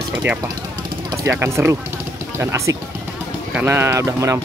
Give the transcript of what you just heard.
Seperti apa? Pasti akan seru dan asik karena udah menampilkan.